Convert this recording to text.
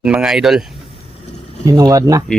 Mga idol. Hinuwad na.